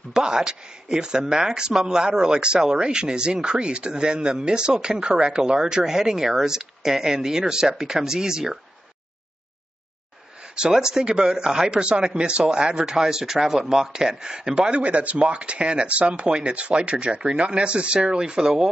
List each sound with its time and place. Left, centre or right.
0.1 s speech: centre
10.5 s speech: centre
14.8 s speech: right; by 18.7 s centre